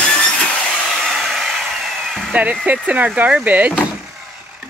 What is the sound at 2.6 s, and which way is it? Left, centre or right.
Speech, centre.